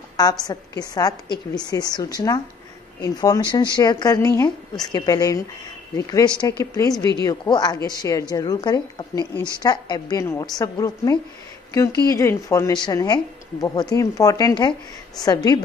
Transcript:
आप सबके साथ एक विशेष सूचना, इंफॉर्मेशन शेयर करनी है। उसके पहले रिक्वेस्ट है कि प्लीज़ वीडियो को आगे शेयर ज़रूर करें अपने Insta, FB and WhatsApp group में, क्योंकि ये जो इन्फॉर्मेशन है बहुत ही इम्पोर्टेंट है सभी।